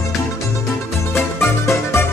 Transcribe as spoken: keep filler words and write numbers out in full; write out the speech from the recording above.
(no speech)